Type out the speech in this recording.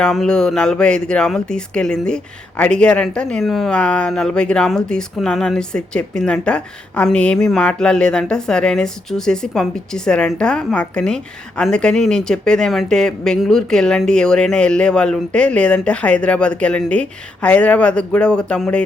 గ్రాములు 45 గ్రాములు తీసుకెళ్ళింది. అడిగారంట, నేను 40 గ్రాములు తీసుకున్నాను అనేసి చెప్పిందంట. ఆమెను ఏమీ మాట్లాడలేదంట. సరే అనేసి చూసేసి పంపించేశారంట మా అక్కని. అందుకని నేను చెప్పేది ఏమంటే బెంగళూరుకి వెళ్ళండి ఎవరైనా వెళ్ళే వాళ్ళు ఉంటే, లేదంటే హైదరాబాద్కి వెళ్ళండి. హైదరాబాద్కి కూడా ఒక తమ్ముడు.